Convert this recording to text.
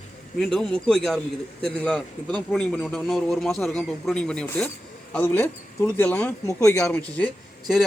மீண்டும் மொக்கு வைக்க ஆரம்பிக்குது, தெரியுதுங்களா? இப்போ தான் ப்ரூனிங் பண்ணி விட்டோம். இன்னும் ஒரு மாதம் இருக்கும். இப்போ ப்ரூனிங் பண்ணி விட்டு அதுக்குள்ளே துளுத்து எல்லாமே மொக்கு வைக்க ஆரம்பிச்சிச்சு. சரி.